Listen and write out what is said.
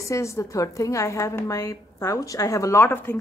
This is the third thing I have in my pouch. I have a lot of things.